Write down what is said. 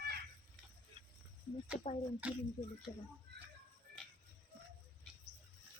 मस्त पायऱ्या फिरून केलं सगळं.